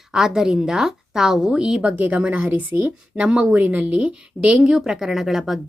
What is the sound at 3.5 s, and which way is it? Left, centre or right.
A woman's voice, right.